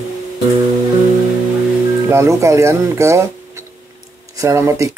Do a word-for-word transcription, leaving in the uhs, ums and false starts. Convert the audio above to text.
Lalu kalian ke senar nomor tiga.